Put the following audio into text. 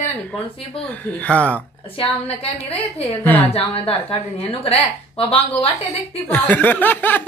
नहीं कौन सी बहू थी। हाँ। श्याम ने कह नहीं रहे थे, घर आ जाऊं, धार काटनी है, नु करे, वो बांगो वाटे देखती पाओ।